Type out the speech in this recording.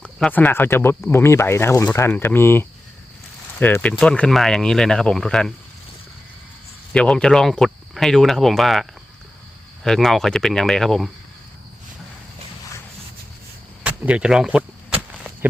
ลักษณะเขาจะบ่มีใบนะครับผมทุกท่านจะมี เป็นต้นขึ้นมาอย่างนี้เลยนะครับผมทุกท่าน เดี๋ยวผมจะลองขุดให้ดูนะครับผมว่า เงาเขาจะเป็นอย่างไรครับผม เดี๋ยวจะลองขุด ให้